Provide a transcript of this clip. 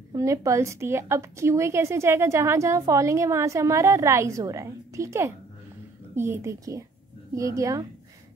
हमने पल्स दी है। अब QA कैसे जाएगा, जहाँ जहाँ फॉलिंग है वहाँ से हमारा राइज हो रहा है, ठीक है। ये देखिए ये गया।